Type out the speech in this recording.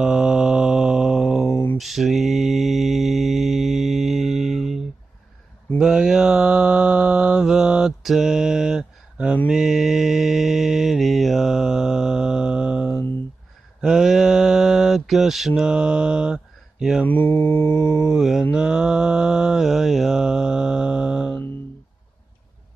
Om Shri Bhagavate Amilian Hare Krishna Yamuna Narayan.